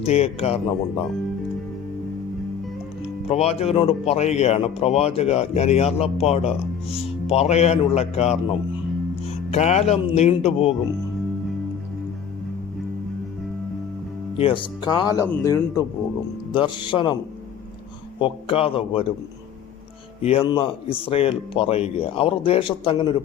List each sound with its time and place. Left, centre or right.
0.0 s speech: left
3.2 s speech: left
14.3 s speech: centre
18.2 s speech: centre
20.2 s speech: centre